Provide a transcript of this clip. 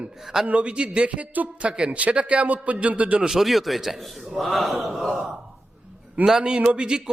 আর নবীজি দেখে চুপ থাকেন, সেটা কিয়ামত পর্যন্ত জন্য শরীয়ত হয়ে যায়। নানি নবীজি।